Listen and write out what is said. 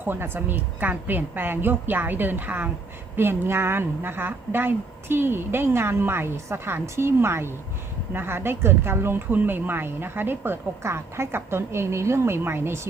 คนอาจจะมีการเปลี่ยนแปลงโยกย้ายเดินทางเปลี่ยนงานนะคะ ได้ที่ได้งานใหม่สถานที่ใหม่ นะคะ ได้เกิดการลงทุนใหม่ๆนะคะ ได้เปิดโอกาสให้กับตนเองในเรื่องใหม่ ๆ ในชี